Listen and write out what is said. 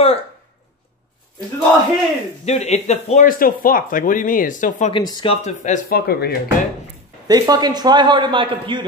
This is all his! Dude, the floor is still fucked. Like, what do you mean? It's still fucking scuffed as fuck over here, okay? They fucking try-harded my computer.